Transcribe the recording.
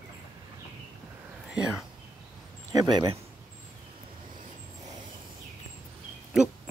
Here. Here, baby. Oop.